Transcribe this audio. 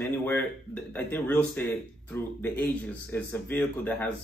Anywhere, I think real estate through the ages is a vehicle that has